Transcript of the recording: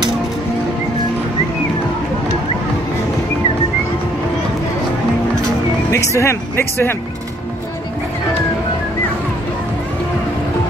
Next to him, next to him.